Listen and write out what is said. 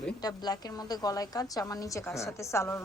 এটা ব্ল্যাকের মধ্যে গলায় কাজ, জামার নিচে কাজ, সাথে সালোয়ার।